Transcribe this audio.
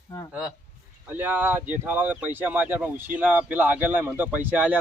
હા. અલ્યા, જેઠાલાલે પૈસા માંગ્યા પણ ઉશીના પેલા આગળના મને તો પૈસા આલ્યા.